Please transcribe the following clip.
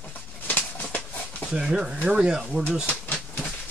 So here we go. We're just